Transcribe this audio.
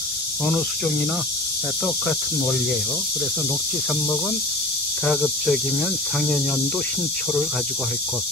어느 수종이나 똑같은 원리예요. 그래서 녹지 삽목은 가급적이면 당해년도 신초를 가지고 할 것.